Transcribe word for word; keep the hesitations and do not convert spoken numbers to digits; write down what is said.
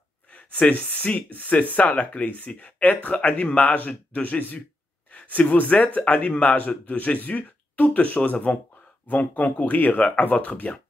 C'est si, c'est ça la clé ici, être à l'image de Jésus. Si vous êtes à l'image de Jésus, toutes choses vont, vont concourir à votre bien.